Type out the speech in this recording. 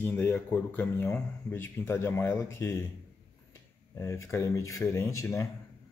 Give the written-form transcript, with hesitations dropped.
Seguindo aí a cor do caminhão, em vez de pintar de amarelo, que ficaria meio diferente, né?